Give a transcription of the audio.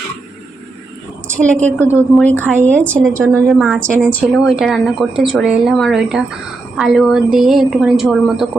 ছেলেকে একটু দুধ মুড়ি খাইয়ে ছেলের জন্য যে মাছ এনেছিল ওইটা রান্না করতে চলে এলাম। আর ওইটা আলু দিয়ে একটুখানি ঝোল মতো।